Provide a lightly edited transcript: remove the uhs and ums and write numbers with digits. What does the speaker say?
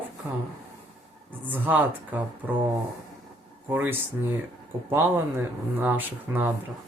Згадка про корисні копалини в наших надрах.